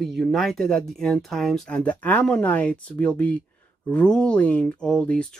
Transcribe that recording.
United at the end times, and the Ammonites will be ruling all these.